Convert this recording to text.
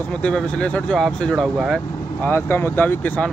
उस मुद्दे पर विश्लेषण जो आपसे जुड़ा हुआ है। आज का मुद्दा भी किसान।